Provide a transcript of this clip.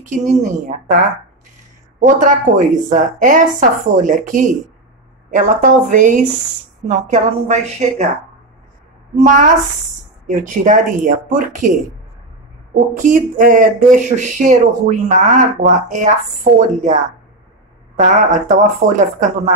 Pequenininha, tá? Outra coisa, essa folha aqui, ela talvez, não, que ela não vai chegar, mas eu tiraria. Por quê? O que deixa o cheiro ruim na água é a folha, tá? Então, a folha ficando na